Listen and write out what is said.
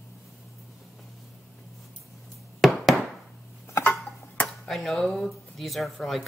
I know these are for like